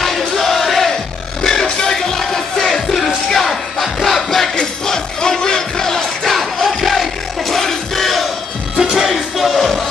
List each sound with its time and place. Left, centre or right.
0.4 s crowd: centre
1.4 s music: centre
3.3 s battle cry: centre
4.6 s music: centre
6.2 s music: centre